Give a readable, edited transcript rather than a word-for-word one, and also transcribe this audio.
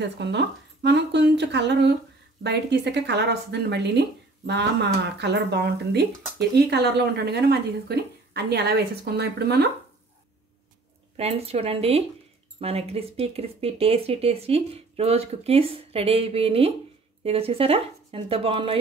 చేసుకుందాం. మనం కొంచెం కలరు బయట తీసాక కలర్ వస్తుందండి, మళ్ళీని బాగా మా కలర్ బాగుంటుంది. ఈ కలర్లో ఉంటుంది కానీ మనం తీసేసుకొని అన్నీ అలా వేసేసుకుందాం. ఇప్పుడు మనం ఫ్రెండ్స్ చూడండి, మన crispy crispy tasty tasty rose cookies ready అయిపోయినాయి. ఇదిగో చూసారా ఎంత బాగున్నాయో.